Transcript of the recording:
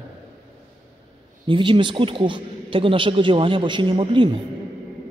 Nie widzimy skutków tego naszego działania, bo się nie modlimy.